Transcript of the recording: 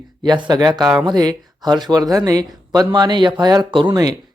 या सगळ्या काळामध्ये हर्षवर्धनने पद्माने FIR करू नये.